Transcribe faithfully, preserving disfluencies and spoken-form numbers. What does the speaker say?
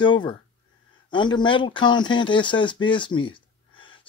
Silver. Under metal content, it says bismuth.